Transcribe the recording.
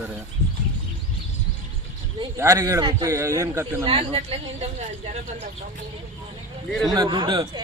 ಯಾರಿಗೆ ಹೇಳ್ಬೇಕು? ಏನು ಕತೆ ನಮ್ಮದು? ಸುಮ್ಮನೆ ದುಡ್ಡು.